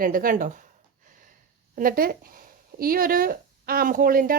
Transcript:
കണ്ടോ. എന്നിട്ട് ഈ ഒരു ആം ഹോളിന്റെ